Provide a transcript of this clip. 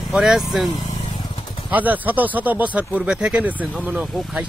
Forest chwng hajar soto soto bosor purbe theke no chwng omono huk khai.